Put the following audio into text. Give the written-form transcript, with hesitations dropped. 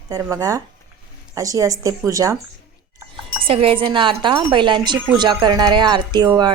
तर बघा, अशी असते पूजा. सगळेजण आता बैलांची पूजा करणार आहे, आरती.